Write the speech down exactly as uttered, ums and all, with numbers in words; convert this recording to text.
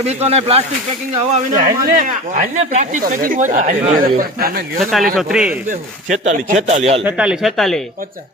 બીતો ને plastic packing હવા વિના. હાલને પ્લાસ્ટિક પેકિંગ હોય તો હાલને. છેતાલીસો ત્રીસ. છેતાલીસ, છેતાલીસ હાલ. છેતાલીસ, છેતાલીસ.